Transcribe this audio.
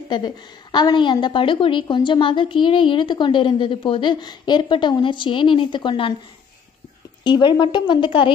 அவனை அந்த படுகுழி கொஞ்சமாக கீழே இழுத்து கொண்டிருந்தது போது ஏற்பட்ட உணர்ச்சியை நினைத்து கொண்டான். இவள் மட்டும் வந்து கரை